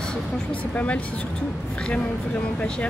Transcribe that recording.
Franchement, c'est pas mal, c'est surtout vraiment vraiment pas cher.